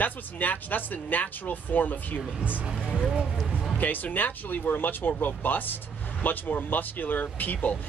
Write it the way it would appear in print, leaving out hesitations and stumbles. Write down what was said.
That's what's natural. That's the natural form of humans. Okay, so naturally we're a much more robust, much more muscular people.